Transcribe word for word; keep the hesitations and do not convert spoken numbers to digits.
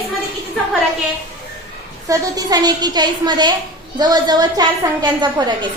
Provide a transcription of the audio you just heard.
मध्ये कितीचा फरक आहे? सदोतीस आणि एक्केचाळीस मध्ये जवळजवळ चार संख्यांचा फरक आहे.